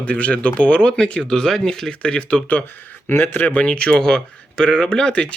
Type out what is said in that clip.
Вже до поворотників, до задніх ліхтарів, тобто не треба нічого переробляти.